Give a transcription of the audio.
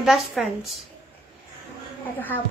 Best friends.